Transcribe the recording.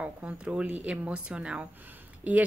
Controle emocional. E a